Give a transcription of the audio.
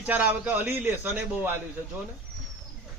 વિચાર આવે કે અલી લેસને બહુ આલ્યું છે, જો ને.